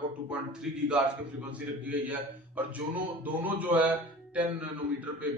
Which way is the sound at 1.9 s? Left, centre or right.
Right.